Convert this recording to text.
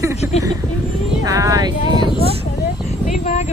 Ai, Deus. Tem vaga.